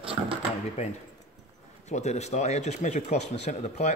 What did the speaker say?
90 degree bend. So what I do at the start here, just measure across from the centre of the pipe.